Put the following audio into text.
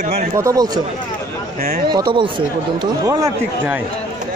কত বলছে? হ্যাঁ, কত বলছে এই পর্যন্ত? বলা ঠিক নাই।